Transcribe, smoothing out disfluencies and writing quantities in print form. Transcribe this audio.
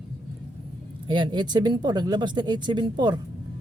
Ayan, 874. Naglabas din 874.